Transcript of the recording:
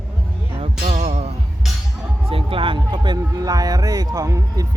แล้วก็ เสียงกลางก็เป็น line array ของ